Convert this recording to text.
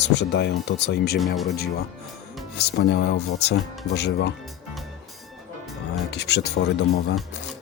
Sprzedają to, co im ziemia urodziła. Wspaniałe owoce, warzywa, jakieś przetwory domowe.